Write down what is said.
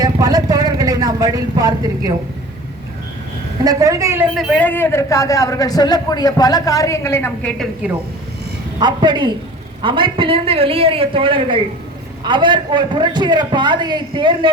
பல தோழர்களை நாம் வழியில் பார்த்திருக்கிறோம். இந்த கொள்கையிலிருந்து விலகியதற்காக அவர்கள் சொல்லக்கூடிய பல காரியங்களை நாம் கேட்டிருக்கிறோம். அப்படி அமைப்பிலிருந்து வெளியேறிய தோழர்கள் அவர் ஒரு புரட்சிகர பாதையை தேர்ந்தெடுத்து.